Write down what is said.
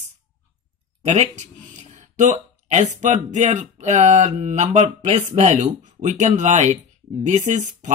Correct? So as per their number place value, we can write this is